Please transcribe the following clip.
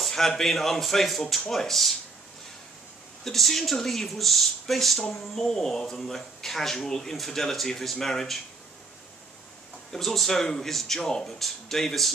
Had been unfaithful twice. The decision to leave was based on more than the casual infidelity of his marriage. There was also his job at Davis